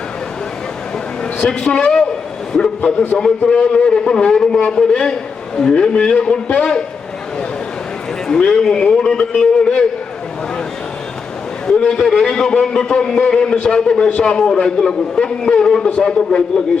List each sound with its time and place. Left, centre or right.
1.4 s a man's voice: centre
8.3 s a man's voice: centre
11.8 s a man's voice: centre